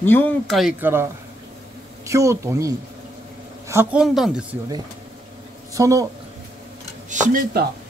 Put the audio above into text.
日本海から京都に運んだんですよね。その締めた。